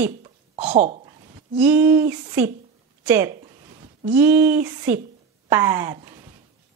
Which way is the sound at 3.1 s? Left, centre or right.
Centre.